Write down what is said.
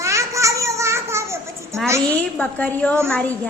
વાઘ આવ્યો, વાઘ આવ્યો, પછી તો મારી બકરીઓ, મારી.